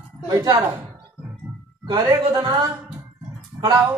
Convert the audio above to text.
बैठा रह। करे गोधना, खड़ा हो।